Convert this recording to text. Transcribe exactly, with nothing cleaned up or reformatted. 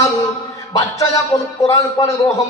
বাচ্চা যখন কোরআন পড়ে রহম।